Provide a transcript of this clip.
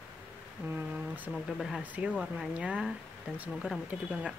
Semoga berhasil warnanya dan semoga rambutnya juga nggak